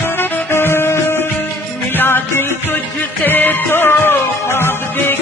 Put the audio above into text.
मिला दिल तुझसे तो ख्वाब।